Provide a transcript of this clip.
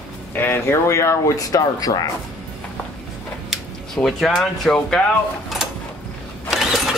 And here we are with Startron. Switch on, choke out.